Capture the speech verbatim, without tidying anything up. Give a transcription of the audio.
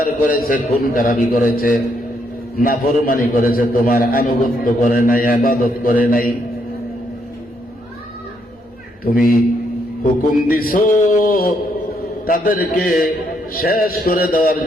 করেছে, খুন খারাপি করেছে, নাফরমানি করেছে, তোমার আনুগত্য করে নাই, ইবাদত করে নাই। তুমি হুকুম দিছো তাদেরকে শেষ করে দেওয়ার।